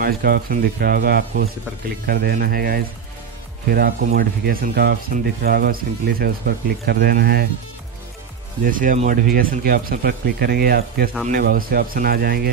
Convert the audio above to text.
का ऑप्शन दिख रहा होगा, आपको उसी पर क्लिक कर देना है गाइस। फिर आपको मॉडिफिकेशन का ऑप्शन दिख रहा होगा, सिंपली से उस पर क्लिक कर देना है। जैसे आप मॉडिफिकेशन के ऑप्शन पर क्लिक करेंगे आपके सामने बहुत से ऑप्शन आ जाएंगे।